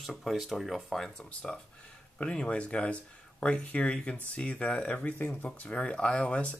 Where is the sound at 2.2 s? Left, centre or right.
Left.